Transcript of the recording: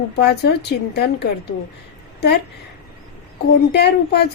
रूपाचं चिंतन करतो. तर कोणत्या रूपाचं?